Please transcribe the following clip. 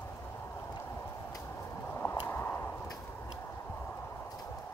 (no speech)